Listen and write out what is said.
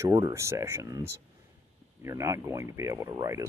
Shorter sessions, you're not going to be able to write as